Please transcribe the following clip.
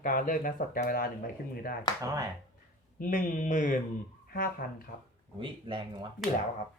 การเลือกนักสัตว์การเวลาหนึ่งใบขึ้นมือได้ครับ เท่าไหร่ 15,000ครับ อุ้ยแรงอยู่วะ อยู่แล้วครับ